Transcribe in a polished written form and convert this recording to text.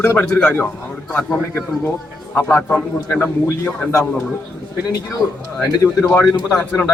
പഠിച്ചൊരു കാര്യമാണ്, നമ്മൾ പ്ലാറ്റ്ഫോമിലേക്ക് എത്തുമ്പോൾ ആ പ്ലാറ്റ്ഫോമിൽ കൊടുക്കേണ്ട മൂല്യം എന്താണെന്നുള്ളത്. പിന്നെ എനിക്കൊരു എന്റെ ജീവിതത്തിൽ ഒരുപാട് ഇതിനു മുമ്പ് തകർച്ചകളുണ്ടായി.